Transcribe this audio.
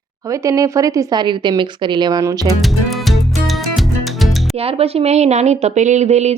હવે તેને ફરીથી સારી રીતે મિક્સ કરી લેવાનું છે. ત્યાર પછી મેં અહીં નાની તપેલી લીધેલી.